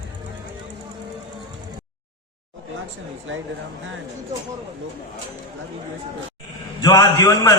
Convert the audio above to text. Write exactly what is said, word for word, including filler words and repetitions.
લાગશે ને સ્લાઇડર આમ થાય ને લોક લાગી ગયો છે. જો આ જીવનમાં.